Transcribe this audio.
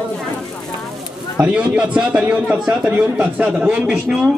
हरिओम तत्सत, हरिओम तत्सत, हरिओम तत्सत। ओम विष्णु।